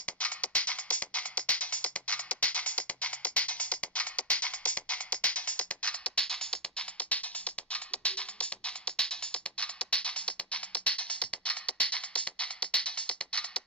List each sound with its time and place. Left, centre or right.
0.2 s music: left
6.2 s music: centre
7.0 s music: left